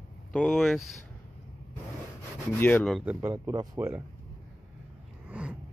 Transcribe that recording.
Todo es hielo, la temperatura afuera.